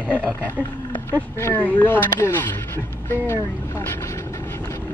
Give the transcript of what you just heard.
Okay. Very Real funny. gentleman. Very funny.